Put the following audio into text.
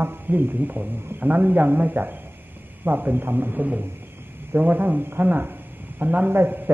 รคยิ่งถึงผลอันนั้นยังไม่จัด ว่าเป็นธรรมอันสมบูรณ์ จนกระทั่งขณะอันนั้นได้เสร็จ